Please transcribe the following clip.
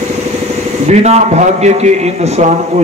बिना भाग्य के इंसान को।